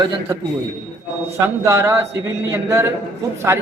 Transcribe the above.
આયોજન થતું હોય છે. સંઘ દ્વારા સિવિલની અંદર ખૂબ સારી.